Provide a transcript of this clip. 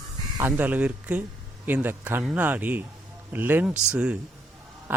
அந்த அளவிற்கு இந்த கண்ணாடி லென்ஸு.